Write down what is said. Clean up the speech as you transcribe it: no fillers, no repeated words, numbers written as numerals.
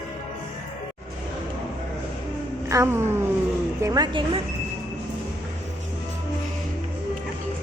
อืมเก่งมากเก่งมาก